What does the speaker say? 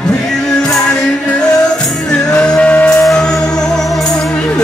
Everybody knows, no.